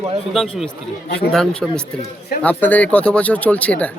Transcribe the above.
সুধাংশু মিস্ত্রি। সুধাংশু মিস্ত্রি। আপনাদের এই কত বছর চলছে এটা?